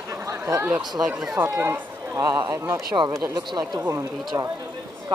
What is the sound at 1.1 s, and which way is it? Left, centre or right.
Speech, centre.